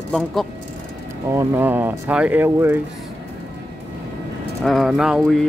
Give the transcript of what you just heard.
Bangkok on Thai Airways. Now we